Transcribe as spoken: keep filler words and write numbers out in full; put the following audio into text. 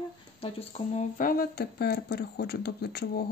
Зачіску ми обвела, тепер переходжу до плечового.